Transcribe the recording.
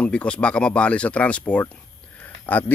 Because baka mabali sa transport. At